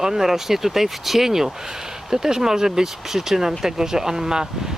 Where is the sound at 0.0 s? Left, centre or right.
Centre.